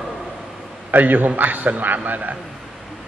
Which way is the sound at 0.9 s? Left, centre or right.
Right.